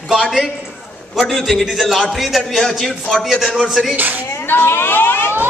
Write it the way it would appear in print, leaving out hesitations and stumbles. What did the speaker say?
Got it? What do you think? It is a lottery that we have achieved 40th anniversary? No.